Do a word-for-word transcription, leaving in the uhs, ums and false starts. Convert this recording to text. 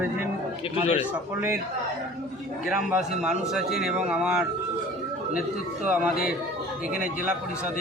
আমাদের সকলের গ্রামবাসী মানুষ আছেন এবং আমার নেতৃত্ব আমাদের এখানে জেলা পরিষদের।